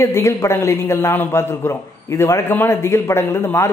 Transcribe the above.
திகில் படங்களை நீங்கள் நானும் பார்த்துருக்கிறோம். இது வழக்கமான திகில் படங்களிலிருந்து மாறு.